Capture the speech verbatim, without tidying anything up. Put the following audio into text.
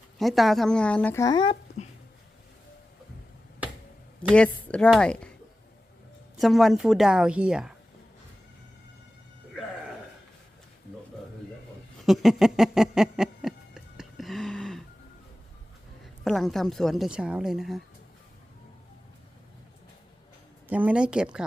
ให้ตาทำงานนะครับ Yes, right. Someone fall down here. Not know who that was. ฝรั่งทำสวนแต่เช้าเลยนะคะ ยังไม่ได้เก็บค่ะ